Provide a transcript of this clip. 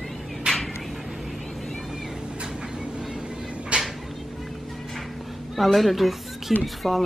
My litter just keeps falling.